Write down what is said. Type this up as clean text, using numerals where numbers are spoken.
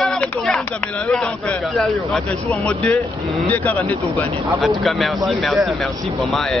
Tomonzamela yo, donc jour yango de kaka nde togagner. En tout cas, merci, merci, merci vraiment.